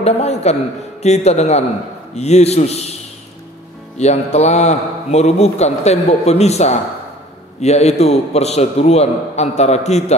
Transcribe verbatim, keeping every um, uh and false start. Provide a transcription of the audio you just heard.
Memperdamaikan kita dengan Yesus yang telah merubuhkan tembok pemisah, yaitu perseteruan antara kita.